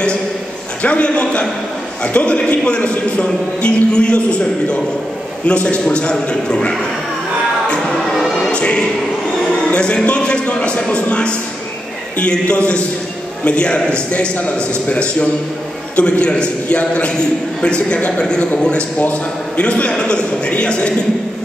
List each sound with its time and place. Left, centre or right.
0.8 s a man's voice: left
8.4 s choir: centre
9.7 s a man's voice: left